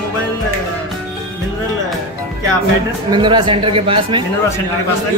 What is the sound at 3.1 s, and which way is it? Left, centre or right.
A man's voice, right.